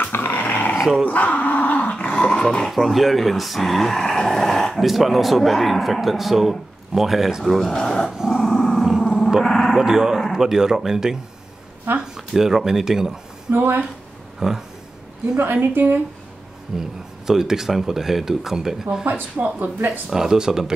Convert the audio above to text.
So from here you can see this one also badly infected, so more hair has grown. But what do you rub anything? Huh? You rub anything or not? No eh. Huh? You rub anything eh? So it takes time for the hair to come back. Got white spot, got black spot. Those are the